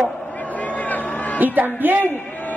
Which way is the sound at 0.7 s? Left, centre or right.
Left.